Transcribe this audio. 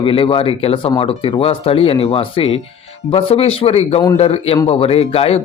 ವಿಲೇವಾರಿ ಕೆಲಸ ಮಾಡುತ್ತಿರುವ ಸ್ಥಳೀಯ ನಿವಾಸಿ ಬಸವೇಶ್ವರಿ ಗೌಂಡರ್ ಎಂಬವರೇ.